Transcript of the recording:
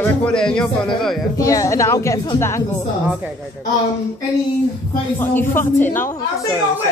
Record it on your phone as well, yeah? Yeah, and I'll get from that angle. Okay. Any You fucked it now. Sorry.